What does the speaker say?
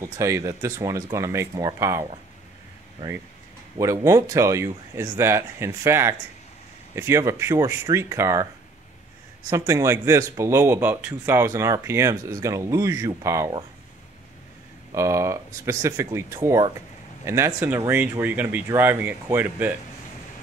Will tell you that this one is going to make more power, right? What it won't tell you is that, in fact, if you have a pure street car, something like this below about 2,000 RPMs is going to lose you power, specifically torque, and that's in the range where you're going to be driving it quite a bit.